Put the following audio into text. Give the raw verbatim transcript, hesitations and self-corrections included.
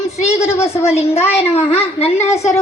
ಶ್ರೀ ಗುರು ಬಸವಲಿಂಗಾಯ ನಮಃ. ನನ್ನ ಹೆಸರು.